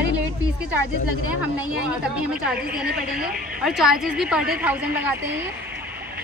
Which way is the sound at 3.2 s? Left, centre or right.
Right.